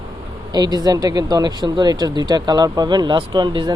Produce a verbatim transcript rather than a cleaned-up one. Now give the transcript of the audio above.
এই ডিজাইনটা কিন্তু অনেক সুন্দর, এটার দুইটা কালার পাবেন। Last one design.